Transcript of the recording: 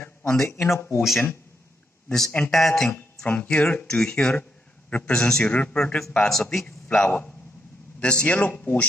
On the inner portion, this entire thing from here to here represents your reproductive parts of the flower. This yellow portion.